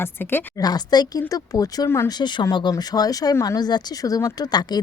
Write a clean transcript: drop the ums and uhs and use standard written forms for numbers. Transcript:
থেকে। রাস্তায় কিন্তু প্রচুর মানুষের সমাগম, শয়ে শয়ে মানুষ যাচ্ছে শুধুমাত্র তাকেই।